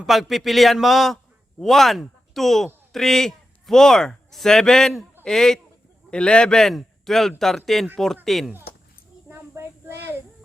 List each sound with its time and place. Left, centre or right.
0.0 s a man's voice: centre
9.3 s child singing: right